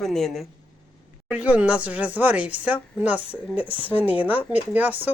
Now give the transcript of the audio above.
Свинини. Бульйон у нас вже зварився, у нас свинина, м'ясо.